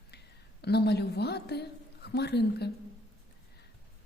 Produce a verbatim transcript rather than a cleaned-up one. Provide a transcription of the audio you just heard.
Намалювати хмаринки.